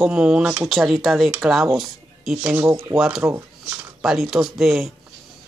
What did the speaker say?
Como una cucharita de clavos y tengo 4 palitos de